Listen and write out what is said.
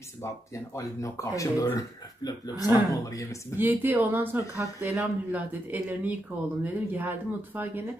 Baktı yani Ali Nok akşam böyle löp löp löp sarmaları yemesi. Yedi, ondan sonra kalktı, elhamdülillah dedi. Ellerini yıka oğlum dedim. Geldi mutfağa gene.